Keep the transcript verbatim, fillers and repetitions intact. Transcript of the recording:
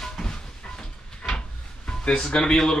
This is gonna be a little